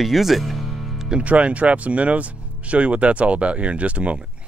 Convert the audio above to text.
Use it. Gonna try and trap some minnows, show you what that's all about here in just a moment.